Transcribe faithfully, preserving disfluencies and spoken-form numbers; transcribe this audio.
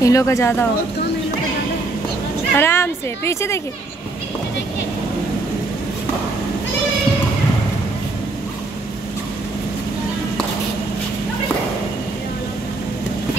इन लोग का ज़्यादा होगा। आराम से पीछे देखिए।